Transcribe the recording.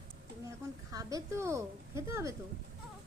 তুমি এখন খাবে তো, খেতে হবে তো।